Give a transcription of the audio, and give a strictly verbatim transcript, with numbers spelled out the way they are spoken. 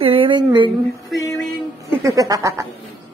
Ding ding. Ding.